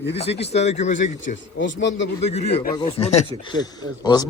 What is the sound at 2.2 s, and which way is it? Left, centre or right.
Speech, centre.